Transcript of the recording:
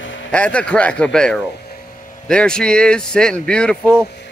At the Cracker Barrel. There she is, sitting beautiful.